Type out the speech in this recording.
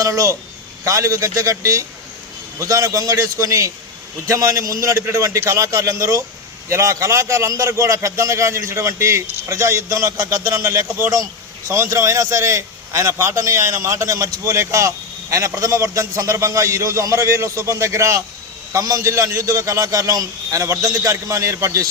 లో కాలుకు గజ్జగట్టి భుజాన గొంగడేసుకొని ఉద్యమాన్ని ముందు నడిపినటువంటి కళాకారులందరూ, ఇలా కళాకారులందరూ కూడా పెద్దన్నగా నిలిచినటువంటి ప్రజా యుద్ధంలో గద్దరన్న లేకపోవడం సంవత్సరం అయినా సరే ఆయన పాటని ఆయన మాటని మర్చిపోలేక ఆయన ప్రథమ వర్ధంతి సందర్భంగా ఈరోజు అమరవీరుల స్తూపం దగ్గర ఖమ్మం జిల్లా నిరుద్యోగ కళాకారులం ఆయన వర్ధంతి కార్యక్రమాన్ని ఏర్పాటు చేశాం.